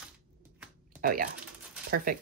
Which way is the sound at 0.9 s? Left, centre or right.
Right.